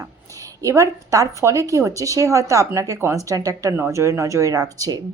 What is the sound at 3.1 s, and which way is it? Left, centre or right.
A woman's voice, right.